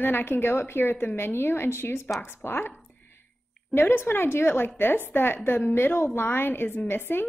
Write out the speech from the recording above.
And then I can go up here at the menu and choose boxplot. Notice when I do it like this that the middle line is missing.